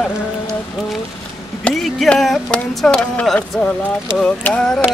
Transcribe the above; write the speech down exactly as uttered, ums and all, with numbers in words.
विज्ञापन छ चलाएको कार।